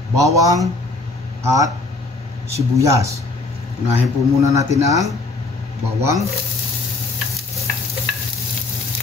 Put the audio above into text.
Bawang at sibuyas. Unahin po muna natin ang bawang.